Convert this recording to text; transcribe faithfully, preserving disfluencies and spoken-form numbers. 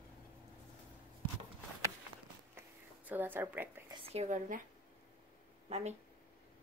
So that's our breakfast. Here you go, Luna. Mommy.